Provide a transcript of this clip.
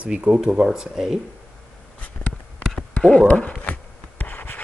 We go towards A, or